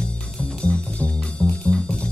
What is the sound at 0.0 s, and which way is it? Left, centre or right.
Music, centre.